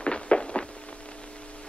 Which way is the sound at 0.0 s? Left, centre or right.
Left.